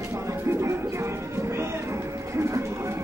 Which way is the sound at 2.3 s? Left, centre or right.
Right.